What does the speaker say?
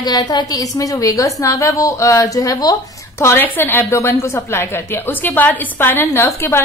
गया था कि इसमें जो वेगस नर्व है वो जो है वो thorax and abdomen को सप्लाई करती है। उसके बाद स्पाइनल नर्व के बारे